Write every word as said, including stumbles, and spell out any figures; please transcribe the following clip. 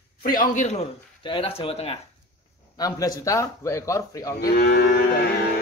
Free ongkir, Lur, daerah Jawa Tengah. enam belas juta dua ekor free ongkir dari.